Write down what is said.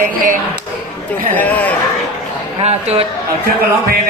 เฮงๆจุดเลย จุด เอาช่วยกันร้องเพลง